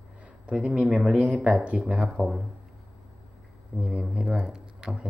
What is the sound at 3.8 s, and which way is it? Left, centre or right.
Speech, right.